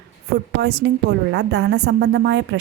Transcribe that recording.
Food poisoning പോലുള്ള ദഹന സംബന്ധമായ.